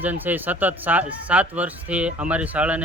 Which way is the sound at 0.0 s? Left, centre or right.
Centre.